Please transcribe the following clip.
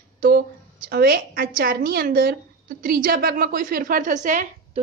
તો હવે આ ચારની અંદર તો ત્રીજા ભાગમાં કોઈ ફેરફાર થશે? તો